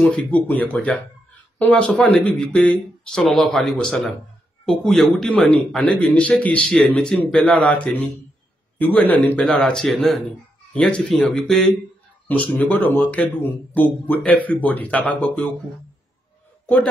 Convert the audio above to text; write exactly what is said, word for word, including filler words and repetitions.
Wọ́n fi gbókùn yẹn kọjá. Wọ́n wá sọ fún ànábì wípé sallallahu alaihi wasallam, òkú Yẹ̀wúdí mọ̀ ni. Ànábì ní ṣé kìí ṣe ẹ̀mí tí ń bẹ lára tèmi, irú ẹ̀ náà ní ń bẹ lára tiẹ̀ náà ni. Ìyẹn ti fi hàn wípé mùsùlùmí gbọ́dọ̀ mọ kẹ́dùn gbogbo everybody tá a bá gbọ́ pé ó kú. Kódà.